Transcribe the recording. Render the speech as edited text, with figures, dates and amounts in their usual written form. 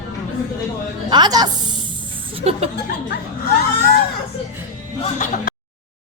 아자스!